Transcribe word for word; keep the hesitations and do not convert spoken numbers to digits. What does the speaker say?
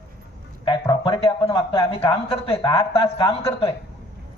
काय प्रॉपर्टी आपण वागतोय? आम्ही काम करतोय, आठ तास काम करतोय.